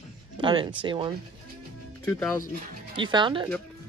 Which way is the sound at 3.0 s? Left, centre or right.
Centre.